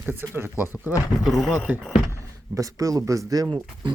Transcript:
Це теж класно. Легко керувати, без пилу, без диму.